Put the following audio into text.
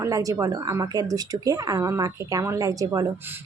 লাগছে বলো আমাকে আর দুষ্টুকে আর আমার মাকে কেমন লাগছে বলো।